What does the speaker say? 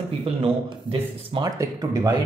People know this smart trick to divide.